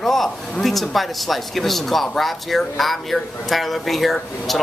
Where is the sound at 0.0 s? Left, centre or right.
Centre.